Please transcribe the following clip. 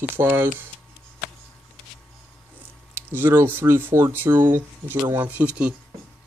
5 0342 0150.